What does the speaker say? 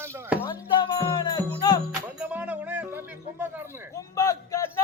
மந்தமான குணம். மந்தமான குணம் என் தம்பி கும்பகர்ணன். கும்பகர்ணன்.